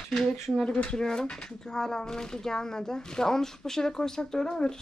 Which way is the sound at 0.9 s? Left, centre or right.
Left.